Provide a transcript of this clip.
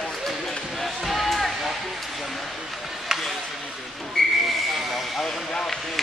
I was in Dallas.